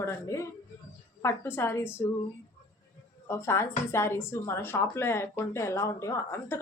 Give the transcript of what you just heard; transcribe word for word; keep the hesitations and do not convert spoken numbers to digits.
చూడండి, పట్టు శారీసు, ఫ్యాన్సీ శారీస్ మన షాప్లో కొంటే ఎలా ఉంటాయో అంత.